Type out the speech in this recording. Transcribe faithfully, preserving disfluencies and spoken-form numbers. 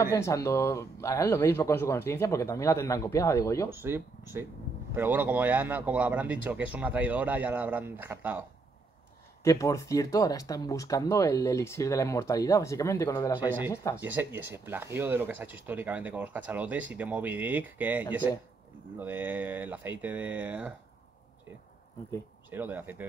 Pensando, harán lo mismo con su conciencia porque también la tendrán copiada, digo yo. Pues sí, sí. Pero bueno, como ya como lo habrán dicho que es una traidora, ya la habrán descartado. Que por cierto, ahora están buscando el elixir de la inmortalidad, básicamente, con lo de las ballenas Sí, sí. estas. Y ese, y ese plagio de lo que se ha hecho históricamente con los cachalotes y de Moby Dick, que y ese, ¿El qué? Lo del aceite de... Sí, ¿El qué? Sí, lo del aceite.